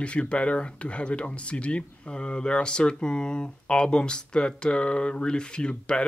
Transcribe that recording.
Feel better to have it on CD. There are certain albums that really feel better.